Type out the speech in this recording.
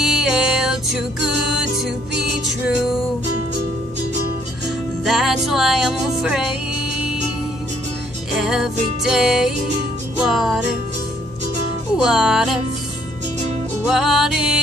Too good to be true. That's why I'm afraid every day. What if, what if, what if?